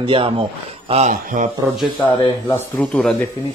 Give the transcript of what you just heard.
Andiamo a progettare la struttura definitiva.